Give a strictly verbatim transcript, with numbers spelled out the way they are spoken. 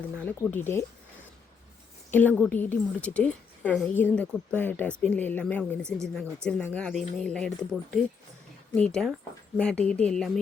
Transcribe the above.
அதனால கூட்டிகிட்டேன். எல்லாம் கூட்டி கீட்டி முடிச்சுட்டு இருந்த குப்பை டஸ்ட்பினில் எல்லாமே அவங்க என்ன செஞ்சுருந்தாங்க, வச்சுருந்தாங்க. அதையுமே எல்லாம் எடுத்து போட்டு நீட்டாக மேட்டு கீட்டு எல்லாமே.